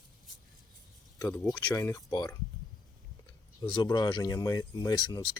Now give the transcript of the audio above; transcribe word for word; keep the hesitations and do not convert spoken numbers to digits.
Та двох чайних пар. Зображення мейсеновських.